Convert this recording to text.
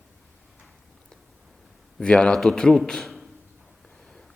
Wiara to trud.